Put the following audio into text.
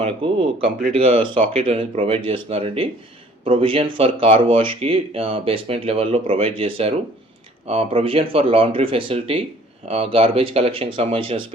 మనకు కంప్లీట్గా సాకెట్ అనేది ప్రొవైడ్ చేస్తున్నారండి. Provision for car వాష్కి basement లెవెల్లో ప్రొవైడ్ చేశారు. Provision for laundry facility, garbage కలెక్షన్కి సంబంధించిన.